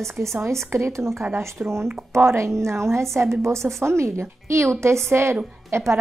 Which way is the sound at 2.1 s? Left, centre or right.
Right.